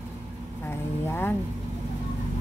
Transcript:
Ayan.